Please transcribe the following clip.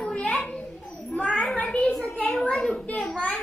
मायमध्ये सदैव झुकते. माय.